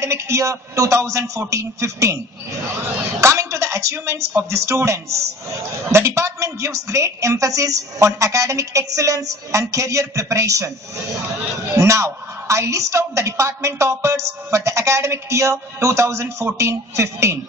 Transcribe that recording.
Academic year 2014-15. Coming to the achievements of the students, the department gives great emphasis on academic excellence and career preparation. Now, I list out the department toppers for the academic year 2014-15.